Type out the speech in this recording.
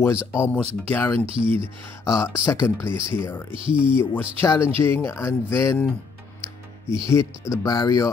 Was almost guaranteed second place here. He was challenging and then he hit the barrier.